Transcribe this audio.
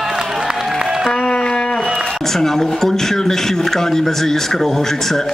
Se nám ukončil dnešní utkání mezi Jiskrou Hořice.